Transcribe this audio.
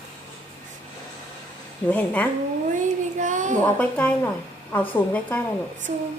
หนูเห็นไหม โอ้ยพี่ก้า หนูเอาใกล้ๆหน่อย เอาซูมใกล้ๆเลยหนู ซูม